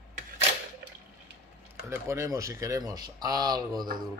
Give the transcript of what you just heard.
Le ponemos, si queremos, algo de edulcorante.